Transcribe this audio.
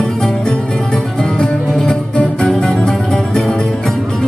(no speech)